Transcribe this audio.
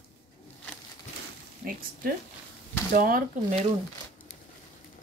Next dark maroon.